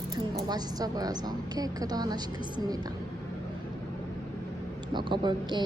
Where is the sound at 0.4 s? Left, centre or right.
Centre.